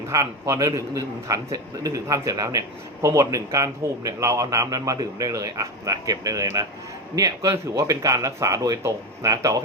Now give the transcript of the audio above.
ท่าน พอนึกถึงท่านเสร็จนึกถึงท่านเสร็จแล้วเนี่ยพอหมดหนึ่งก้านธูปเนี่ยเราเอาน้ำนั้นมาดื่มได้เลยอ่ะนะเก็บได้เลยนะเนี่ยก็ถือว่าเป็นการรักษาโดยตรงนะแต่ว่า